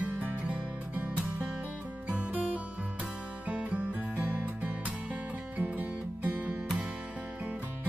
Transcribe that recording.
(no speech)